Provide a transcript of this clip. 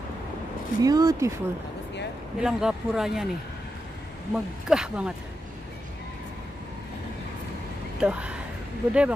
Beautiful. Bilang gapuranya nih, megah banget. Tuh, gede banget.